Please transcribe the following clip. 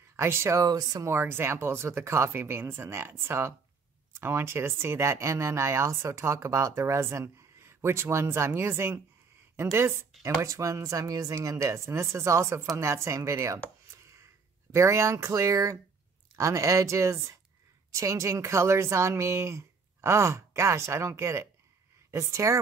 I show some more examples with the coffee beans and that. So I want you to see that. And then I also talk about the resin, which ones I'm using in this and which ones I'm using in this. And this is also from that same video. Very unclear on the edges, changing colors on me. Oh, gosh, I don't get it. It's terrible.